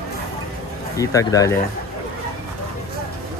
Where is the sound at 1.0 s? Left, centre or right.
Centre.